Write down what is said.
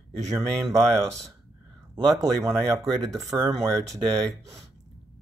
is your main BIOS. Luckily, when I upgraded the firmware today,